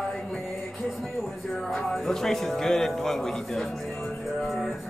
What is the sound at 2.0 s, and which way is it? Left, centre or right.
A man's voice, centre.